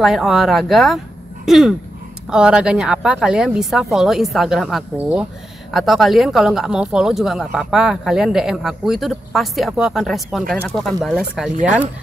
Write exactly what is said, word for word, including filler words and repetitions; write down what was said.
Selain olahraga, olahraganya apa? Kalian bisa follow Instagram aku. Atau kalian kalau nggak mau follow juga nggak apa-apa, kalian D M aku, itu pasti aku akan respon kalian, aku akan balas kalian.